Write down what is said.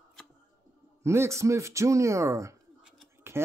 Nick Smith Jr.